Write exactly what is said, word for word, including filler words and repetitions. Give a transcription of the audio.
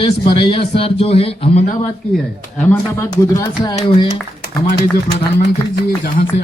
Baraiya sir जो है अहमदाबाद की है, अहमदाबाद गुजरात से आए हुए हैं। हमारे जो प्रधानमंत्री जी जहाँ से।